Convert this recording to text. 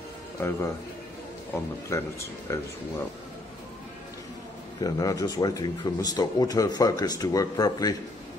over on the planet as well. Okay, now just waiting for Mr. Autofocus to work properly.